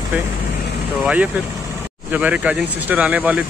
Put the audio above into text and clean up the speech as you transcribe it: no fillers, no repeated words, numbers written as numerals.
तो आइए फिर, जो मेरे कजिन सिस्टर आने वाली।